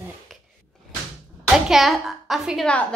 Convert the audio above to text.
Okay, I figured out.